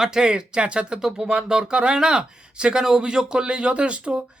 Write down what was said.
মাঠে চেঁচাতে তো প্রমাণ দরকার হয় না, সেখানে অভিযোগ করলেই যথেষ্ট।